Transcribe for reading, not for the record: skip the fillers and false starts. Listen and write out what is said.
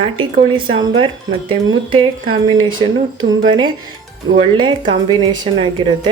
ನಾಟಿ ಕೋಳಿ ಸಾಂಬಾರು ಮತ್ತು ಮುದ್ದೆ ಕಾಂಬಿನೇಷನ್ನು ತುಂಬಾ ಒಳ್ಳೆ ಕಾಂಬಿನೇಷನ್ ಆಗಿರುತ್ತೆ.